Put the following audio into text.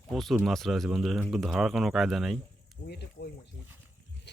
প্রচুর মাছ রয়েছে বন্ধুরা, কিন্তু ধরার কোনো কায়দা নাই।